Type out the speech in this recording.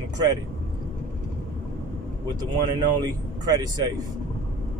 Credit with the one and only Creditsafe.